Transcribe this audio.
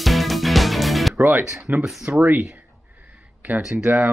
Right, number 3. Counting down.